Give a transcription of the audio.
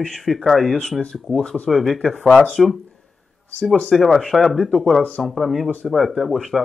Desmistificar isso nesse curso, você vai ver que é fácil. Se você relaxar e abrir teu coração para mim, você vai até gostar.